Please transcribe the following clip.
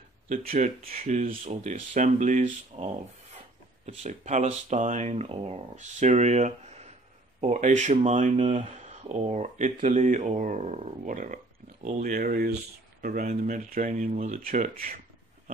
The churches or the assemblies of, let's say, Palestine or Syria or Asia Minor or Italy or whatever, all the areas around the Mediterranean where the church